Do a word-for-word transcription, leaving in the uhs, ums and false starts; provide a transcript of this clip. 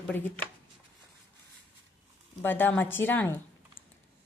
बडगीत बदामाची राणी.